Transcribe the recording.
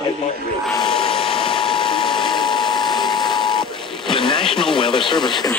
The National Weather Service.